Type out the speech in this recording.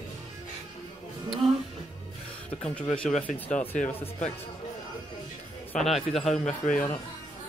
The controversial reffing starts here, I suspect. Let's find out if he's a home referee or not.